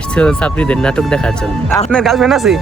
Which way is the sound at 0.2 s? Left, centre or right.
Centre.